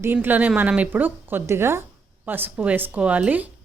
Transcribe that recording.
దీంట్లోనే మనం ఇప్పుడు కొద్దిగా పసుపు వేసుకోవాలి.